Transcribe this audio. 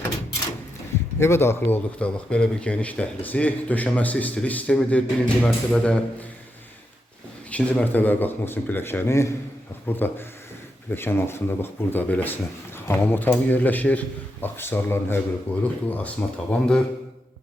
Evə daxil olduqda bax belə bir geniş dəhlizi, döşəməsi istilik sistemidir birinci mərtəbədə. İkinci mərtəbəyə qalxmaq üçün pilləkəni, bax burada pilləkənin altında bax burada beləsinə hamam otağı yerləşir. Aksesuarların hər biri qoyulubdur, asma tavandır.